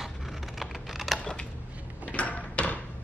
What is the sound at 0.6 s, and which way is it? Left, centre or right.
Computer keyboard, centre.